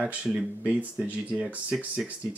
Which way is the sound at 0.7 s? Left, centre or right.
Centre.